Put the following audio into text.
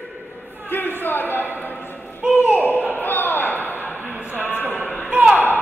Get inside, 4, 5. Get inside, let's go. 5.